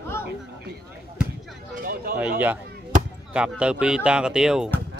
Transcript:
ហើយយ៉ាកាប់ទៅពីតាកាទៀវ។